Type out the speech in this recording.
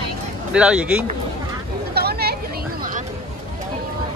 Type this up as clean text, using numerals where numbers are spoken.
Đi đâu vậy Kiên?